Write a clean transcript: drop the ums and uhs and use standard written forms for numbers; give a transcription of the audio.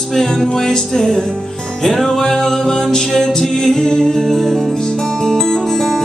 Been wasted in a well of unshed tears.